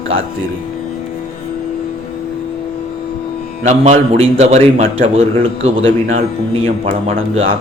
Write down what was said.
காத்திரு. நம்மால் முடிந்தவரை மற்றவர்களுக்கு உதவினால் புண்ணியம் பல மடங்கு.